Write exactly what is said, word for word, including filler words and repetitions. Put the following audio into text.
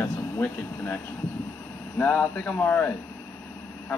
Got some wicked connections. Nah, I think I'm all right. How